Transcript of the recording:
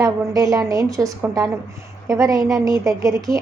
ఉండేలా నేను చూసుకుంటాను. ఎవరైనా నీ దగ్గరికి.